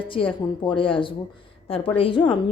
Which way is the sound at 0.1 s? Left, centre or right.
Left.